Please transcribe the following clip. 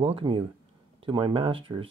Welcome you to my Master's.